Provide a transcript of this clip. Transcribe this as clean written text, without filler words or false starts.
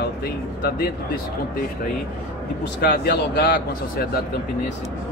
Está dentro desse contexto aí de buscar dialogar com a sociedade campinense.